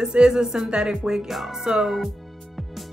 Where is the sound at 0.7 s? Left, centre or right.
Right.